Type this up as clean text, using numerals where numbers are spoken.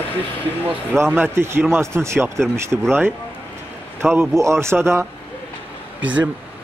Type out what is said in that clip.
Rahmetli Yılmaz Tunç yaptırmıştı burayı. Tabi bu arsa da bizim.